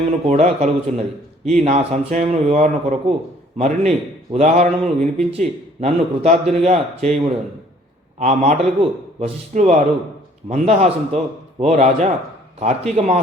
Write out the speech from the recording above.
కూడా కలుగుచున్నది. ఈ నా సంశయమును నివారణ కొరకు మరిన్ని ఉదాహరణములు వినిపించి నన్ను కృతార్థునిగా చేయుము. ఆ మాటలకు వశిష్ఠులు వారు మందహాసంతో, ఓ రాజా, కార్తీక మాస.